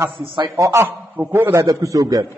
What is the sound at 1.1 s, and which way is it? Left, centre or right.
Speech, right.